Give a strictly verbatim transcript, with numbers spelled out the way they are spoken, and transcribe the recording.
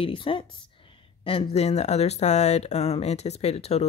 eighty cents. And then the other side, um, anticipated total.